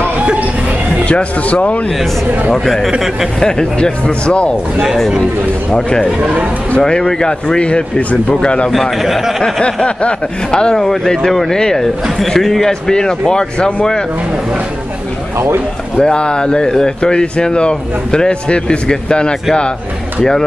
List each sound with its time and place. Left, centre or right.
1.0 s speech: left
2.5 s speech: centre; by 4.6 s left
4.8 s speech: centre
5.7 s speech: centre
8.9 s speech: centre
9.4 s speech: centre
15.3 s speech: right
16.0 s speech: centre